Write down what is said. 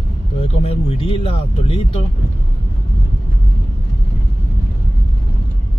Puede comer huirila, atolito.